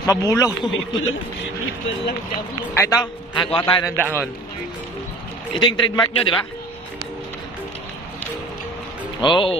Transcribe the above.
Mabulaw. Ay, ito. Ah, kuha tayo ng dahon. Ito yung trademark nyo, di ba? Oo.